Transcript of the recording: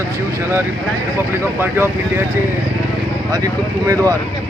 Shiv Sena Republican party of इंडियाचे अधिकृत उमेदवार.